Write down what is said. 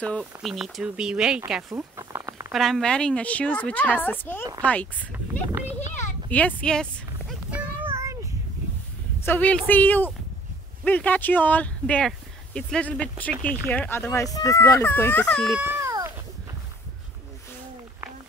So we need to be very careful. But I'm wearing a shoes which has the spikes. Yes, yes. So we'll see you. We'll catch you all there. It's a little bit tricky here. Otherwise this girl is going to slip.